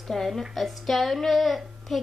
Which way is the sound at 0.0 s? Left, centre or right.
Centre.